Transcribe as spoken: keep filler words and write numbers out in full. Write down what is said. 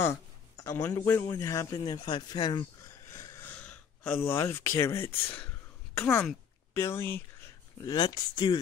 Huh, I wonder what would happen if I fed him a lot of carrots. Come on, Billy. Let's do